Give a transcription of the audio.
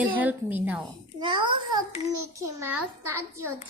Help me now. Now help Mickey Mouse, not your.